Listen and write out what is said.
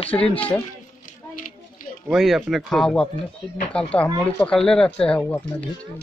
Syringe से। वही अपने खुद? हाँ, वो अपने खुद निकालता है, हम मुड़ी पकड़ ले रहते हैं, वो अपने खींच।